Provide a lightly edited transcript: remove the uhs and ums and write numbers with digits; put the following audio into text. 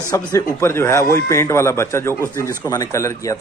सबसे ऊपर जो है वही पेंट वाला बच्चा जो उस दिन जिसको मैंने कलर किया था।